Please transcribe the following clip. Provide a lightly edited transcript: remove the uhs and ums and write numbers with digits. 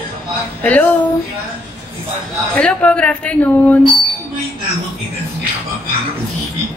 Hello? Hello po, good afternoon. May tamang edad nga ba para umibig?